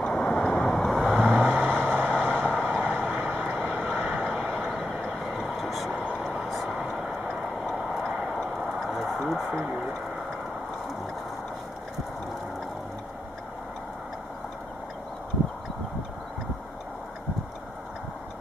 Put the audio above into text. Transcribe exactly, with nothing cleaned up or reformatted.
Not too sure. I have food for you. Okay.